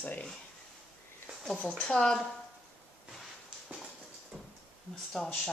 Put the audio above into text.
A oval tub, a stall shower.